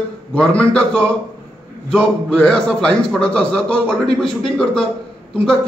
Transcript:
गव्हर्मेंटाचो जो हे आसा, फ्लायिंग स्क्वॉडाचो आसा, तो ऑलरेडी शुटींग करता. तुमकां.